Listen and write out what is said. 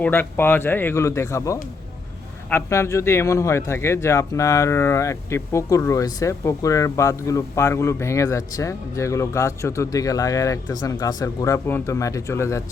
Product পাওয়া যায় এগুলো দেখাবো। আপনার যদি এমন হয়ে থাকে যে আপনার একটি পুকুর রয়েছে, পুকুরের বাঁধগুলো পাড়গুলো ভেঙে যাচ্ছে, যেগুলো গাছ চতুর্দিকে লাগায় রাখতেছেন, গাছের গোড়া পর্যন্ত মাটি চলে যাচ্ছে।